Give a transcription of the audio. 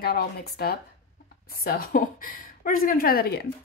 Got all mixed up. So we're just gonna try that again.